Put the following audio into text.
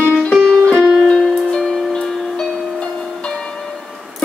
(no speech)